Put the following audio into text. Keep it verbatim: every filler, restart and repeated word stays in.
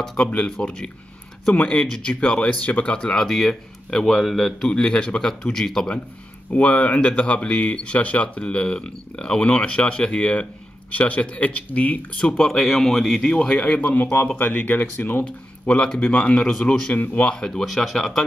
قبل ال فور جي. ثم Edge، GPRS، شبكات العادية اللي هي شبكات تو جي طبعا. وعند الذهاب لشاشات أو نوع الشاشة، هي شاشة HD Super AMOLED، وهي أيضا مطابقه ل Galaxy Note، ولكن بما ان ال resolution واحد والشاشه أقل.